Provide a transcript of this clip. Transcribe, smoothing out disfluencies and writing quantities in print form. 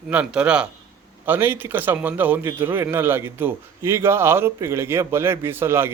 ನಂತರ ಅನೈತಿಕ ಸಂಬಂಧ ಹೊಂದಿದ್ದರು ಎನ್ನಲಾಗಿದ್ದು, ಈಗ ಆರೋಪಿಗಳಿಗೆ ಬಲೆ ಬೀಸಲಾಗಿದೆ.